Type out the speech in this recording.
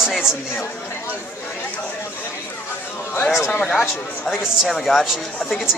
Say it's a Neil. I think it's Tamagotchi. I think it's a Tamagotchi. I think it's a